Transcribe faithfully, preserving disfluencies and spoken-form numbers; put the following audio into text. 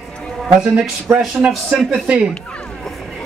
As an expression of sympathy.